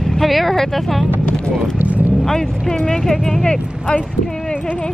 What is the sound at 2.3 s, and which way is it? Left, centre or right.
Speech, centre.